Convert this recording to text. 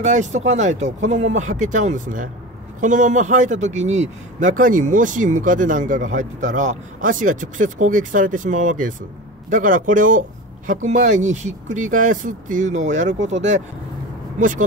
返しとかないとこのまま履けちゃうんですね。このまま履いた時に中にもしムカデなんかが入ってたら足が直接攻撃されてしまうわけです。だからこれを履く前にひっくり返すっていうのをやることで、もしこ